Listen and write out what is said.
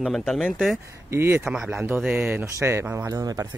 Fundamentalmente, y estamos hablando de, no sé, vamos hablando, me parece.